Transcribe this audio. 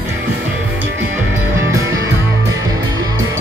(no speech)